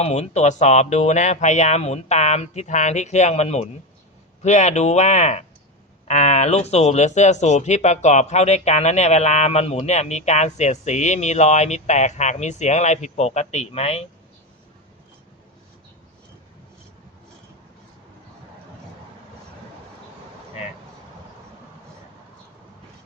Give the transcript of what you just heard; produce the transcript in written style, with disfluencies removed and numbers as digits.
หมุนตรวจสอบดูนะพยายามหมุนตามทิศทางที่เครื่องมันหมุน เพื่อดูว่า ลูกสูบหรือเสื้อสูบที่ประกอบเข้าด้วยกันนั้นเนี่ยเวลามันหมุนเนี่ยมีการเสียดสีมีรอยมีแตกหักมีเสียงอะไรผิดปกติไหม